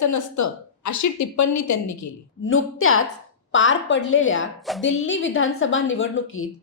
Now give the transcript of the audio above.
नसतं, अशी टिप्पणी त्यांनी केली. नुकत्याच पार पडलेल्या दिल्ली विधानसभा निवडणुकीत.